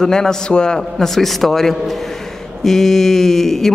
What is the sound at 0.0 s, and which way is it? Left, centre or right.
Speech, centre.